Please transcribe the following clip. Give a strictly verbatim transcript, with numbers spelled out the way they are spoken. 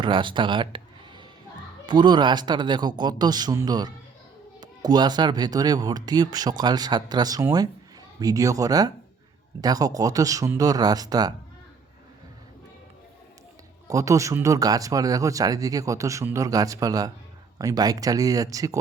রাস্তাঘাট, পুরো রাস্তাটা দেখো কত সুন্দর, কুয়াশার ভেতরে ভর্তি। সকাল সাতটার সময় ভিডিও করা। দেখো কত সুন্দর রাস্তা, কত সুন্দর গাছপালা, দেখো চারিদিকে কত সুন্দর গাছপালা। আমি বাইক চালিয়ে যাচ্ছি।